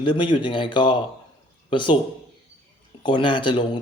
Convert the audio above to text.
หรือไม่หยุดยังไงก็ วันศุกร์ ก็น่าจะลง